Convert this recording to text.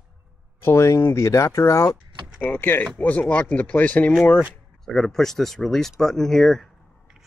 Pulling the adapter out. Okay, wasn't locked into place anymore. So I got to push this release button here.